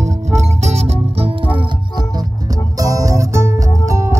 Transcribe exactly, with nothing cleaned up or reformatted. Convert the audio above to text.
(no speech)